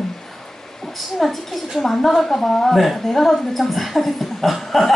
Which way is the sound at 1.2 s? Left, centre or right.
Centre.